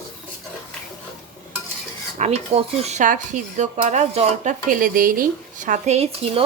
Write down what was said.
আমি কচুর শাক সিদ্ধ করা জলটা ফেলে দেইনি, সাথেই ছিল।